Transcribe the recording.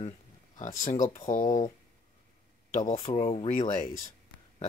Single pole double throw relays. Now,